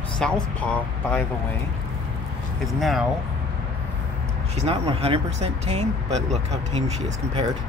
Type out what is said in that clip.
Southpaw, by the way, is now, she's not 100% tame, but look how tame she is compared.